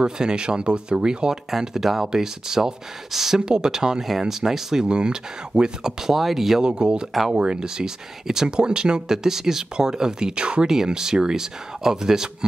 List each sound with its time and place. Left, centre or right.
0.0 s speech: centre
1.6 s speech: centre
4.8 s speech: right; by 6.6 s centre
6.6 s speech: right